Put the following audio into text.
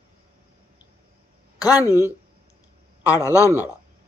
కానీ ఆడు అలా అన్నాడా?